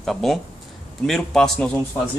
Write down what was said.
Tá bom? Primeiro passo que nós vamos fazer.